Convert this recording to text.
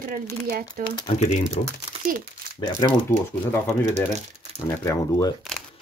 Il biglietto. Anche dentro? Sì. Beh, apriamo il tuo, scusa, dai, fammi vedere. Non ne apriamo due.